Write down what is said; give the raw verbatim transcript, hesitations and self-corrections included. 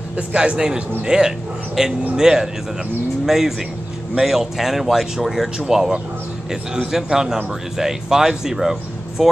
This guy's name is Ned, and Ned is an amazing male tan and white short-haired Chihuahua. His, whose impound number is a five zero four.